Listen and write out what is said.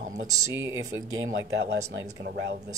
Let's see if a game like that last night is going to rally the